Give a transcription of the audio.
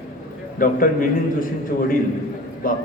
Doctor Milind जोशींचे वडील.